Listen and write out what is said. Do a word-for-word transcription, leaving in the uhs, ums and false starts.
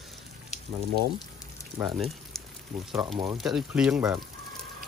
មកល្មមបាទនេះមូលស្រក់ហ្មងចាក់ដូចភ្លៀងបាទ។